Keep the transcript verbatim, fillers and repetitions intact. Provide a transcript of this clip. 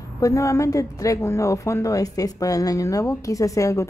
Pues nuevamente te traigo un nuevo fondo, este es para el año nuevo. Quise hacer algo.